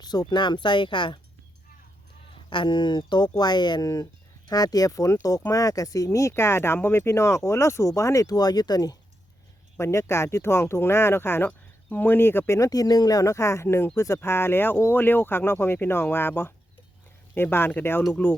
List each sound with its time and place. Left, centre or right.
0.0 s speech: left
2.5 s speech: left
4.4 s speech: left
9.7 s speech: left
12.5 s speech: left